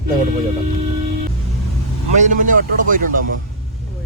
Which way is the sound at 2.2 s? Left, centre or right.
Right.